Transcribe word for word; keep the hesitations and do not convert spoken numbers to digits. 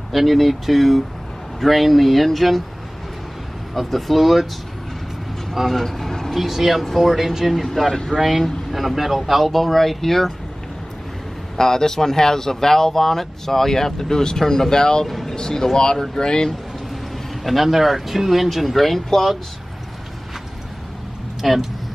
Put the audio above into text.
Then you need to drain the engine of the fluids. On a T C M Ford engine, you've got a drain and a metal elbow right here. Uh, this one has a valve on it, so all you have to do is turn the valve. You can see the water drain. And then there are two engine drain plugs. And